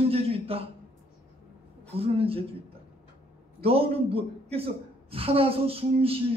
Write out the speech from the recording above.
재주 있다? 구르는 재주 있다. 너는 뭐, 그래서 살아서 숨 쉬.